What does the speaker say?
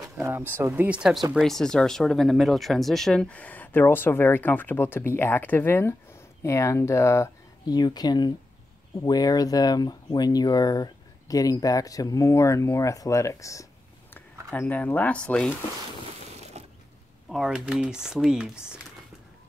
So these types of braces are sort of in the middle transition. They're also very comfortable to be active in, and you can wear them when you're getting back to more and more athletics. And then lastly are the sleeves.